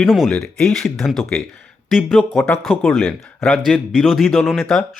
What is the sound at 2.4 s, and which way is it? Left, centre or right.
Speech, centre.